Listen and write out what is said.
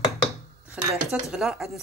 نخليها حتى تغلى عاد.